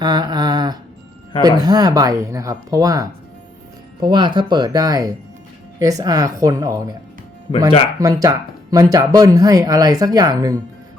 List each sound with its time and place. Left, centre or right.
0.0 s mantra: centre
1.4 s speech: centre
7.5 s speech: left
7.9 s speech: centre